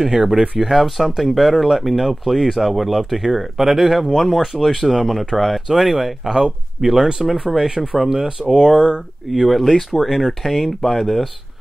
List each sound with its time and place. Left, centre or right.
0.1 s speech: centre
0.7 s speech: centre
9.3 s speech: centre
9.8 s speech: centre